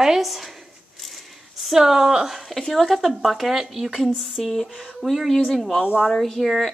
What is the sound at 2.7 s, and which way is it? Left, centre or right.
Speech, centre.